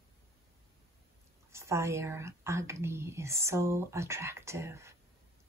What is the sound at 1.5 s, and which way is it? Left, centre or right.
Speech, centre.